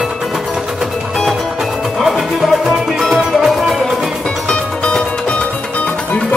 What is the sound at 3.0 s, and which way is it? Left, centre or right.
Music, centre.